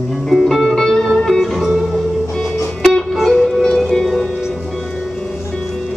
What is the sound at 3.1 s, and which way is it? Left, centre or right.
Music, centre.